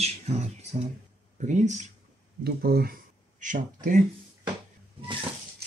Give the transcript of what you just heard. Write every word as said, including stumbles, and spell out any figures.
S-a prins. După șapte.